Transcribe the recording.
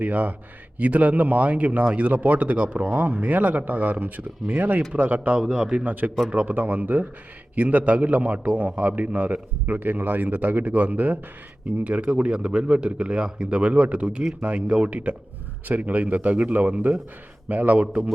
சரியா? இதுலேருந்து வாங்கி நான் இதில் போட்டதுக்கப்புறம் மேலே கட்டாக ஆரம்பிச்சுது. மேலே எப்படா கட் ஆகுது அப்படின்னு நான் செக் பண்ணுறப்ப தான் வந்து இந்த தகடில் மாட்டும் அப்படின்னாரு. ஓகேங்களா? இந்த தகட்டுக்கு வந்து இங்கே இருக்கக்கூடிய அந்த வெல்வெட் இருக்கு இல்லையா, இந்த வெல்வெட்டை தூக்கி நான் இங்கே ஒட்டிட்டேன். சரிங்களா? இந்த தகடில் வந்து மேலே ஒட்டும்.